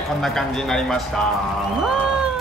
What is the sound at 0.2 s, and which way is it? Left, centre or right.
Speech, centre.